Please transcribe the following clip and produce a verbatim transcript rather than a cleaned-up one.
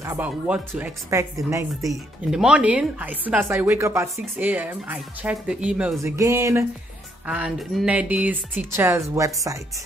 About what to expect the next day. In the morning, as soon as I wake up at six A M, I check the emails again and Nnedi's teacher's website.